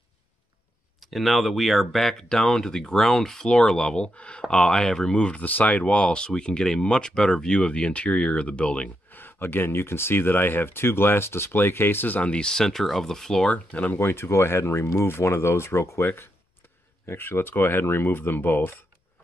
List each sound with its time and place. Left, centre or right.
1.1 s speech: centre
3.4 s speech: left
5.4 s speech: left
9.1 s speech: left
12.2 s speech: left
12.6 s speech: centre
13.5 s speech: left
13.9 s speech: left
17.1 s speech: left